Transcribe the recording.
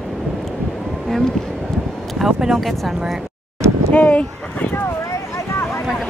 I hope I don't get sunburnt. Hey.